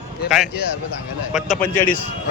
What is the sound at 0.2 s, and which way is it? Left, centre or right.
Speech, left.